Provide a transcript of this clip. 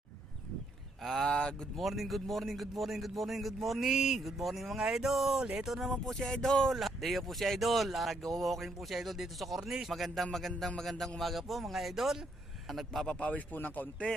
Good morning, good morning, good morning, good morning, good morning. Good morning mga idol. Ito naman po si Idol. Dayo po si Idol. Nag-walking po si Idol dito sa Corniche. Magandang, magandang, magandang umaga po mga idol. Nagpapapawis po ng kaunti.